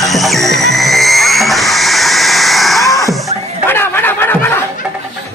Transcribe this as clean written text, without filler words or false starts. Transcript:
வாடா வாடா வாடா வாடா.